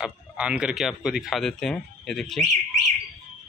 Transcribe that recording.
अब ऑन करके आपको दिखा देते हैं। ये देखिए।